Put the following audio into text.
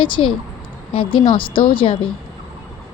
একদিন অস্তও যাবে।